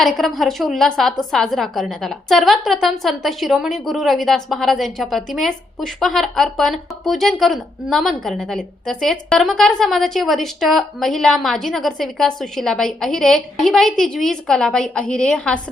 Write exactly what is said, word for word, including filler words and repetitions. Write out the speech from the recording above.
कार्यक्रम हर्षोल्लासात साजरा करण्यात आला. सर्वात प्रथम संत शिरोमणी गुरु रविदास महाराज यांच्या प्रतिमेस पुष्पहार अर्पण, पूजन करून नमन करण्यात आले. तसेच चर्मकार समाजाचे वरिष्ठ महिला माजी नगरसेविका सुशीलाबाई अहिरे, अहिबाई तिजवीज, कलाबाई अहिरे, हास.